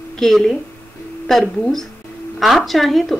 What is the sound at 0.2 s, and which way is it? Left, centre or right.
A woman's voice, centre.